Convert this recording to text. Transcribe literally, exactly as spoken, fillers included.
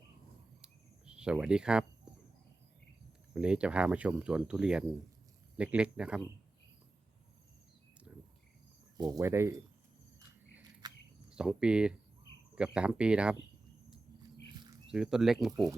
สวัสดีครับ วันนี้จะพามาชมสวนทุเรียนเล็ก ๆ นะครับ ปลูกไว้ได้ สองปี เกือบสามปีนะครับ ซื้อต้นเล็กมาปลูก